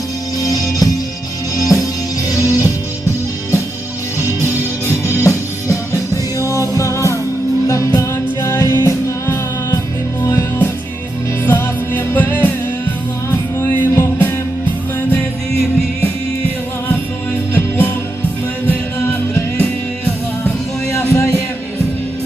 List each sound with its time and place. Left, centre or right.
0.3 s music: left
4.2 s music: left
10.2 s music: left
13.6 s music: left
17.5 s music: left
20.9 s music: left